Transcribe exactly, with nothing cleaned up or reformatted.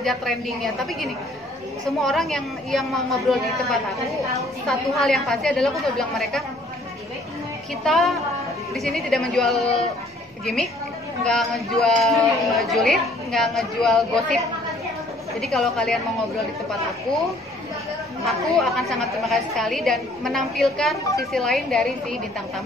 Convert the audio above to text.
Trending ya. Tapi gini, semua orang yang yang mau ngobrol di tempat aku, satu hal yang pasti adalah aku selalu bilang mereka, kita di sini tidak menjual gimmick, nggak ngejual uh, julid, nggak ngejual gosip. Jadi kalau kalian mau ngobrol di tempat aku, aku akan sangat terima kasih sekali dan menampilkan sisi lain dari si bintang tamu.